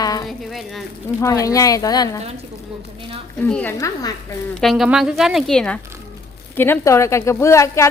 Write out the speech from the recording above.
เซเว่นนั่น ห่อใหญ่ๆ ตอนนั้นนะ แต่มันสิกลมๆ ส่ำนี้เนาะ ตะกี้กันมักๆ กันก็มักคือกันตะกี้นะ กินนำโตแล้วกันก็เบื่อกั